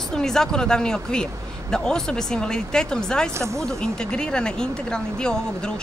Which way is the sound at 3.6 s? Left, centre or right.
Centre.